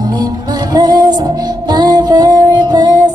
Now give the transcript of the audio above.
My best, my very best.